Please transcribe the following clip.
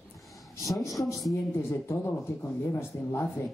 ¿Sois conscientes de todo lo que conlleva este enlace?